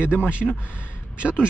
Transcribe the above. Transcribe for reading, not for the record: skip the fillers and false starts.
De mașină și atunci.